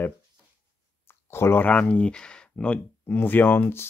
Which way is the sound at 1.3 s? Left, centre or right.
Left.